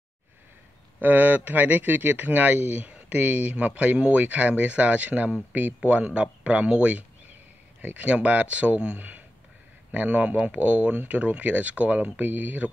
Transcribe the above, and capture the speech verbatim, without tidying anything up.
អឺថ្ងៃនេះគឺជាថ្ងៃទីម្ភៃមួយខែមេសាឆ្នាំពីរពាន់ដប់ប្រាំមួយ ហើយខ្ញុំបាទសូមណែនាំបងប្អូនជនរួមជាតិឲ្យស្គាល់អំពីរុក្ខ។